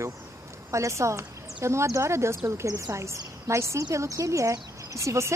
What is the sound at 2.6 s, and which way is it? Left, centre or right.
A woman's voice, right.